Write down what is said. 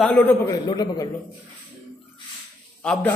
लोटा पकड़े, लोटा पकड़ लो आप।